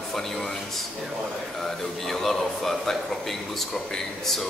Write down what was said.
Funny ones. There will be a lot of tight cropping, loose cropping. So.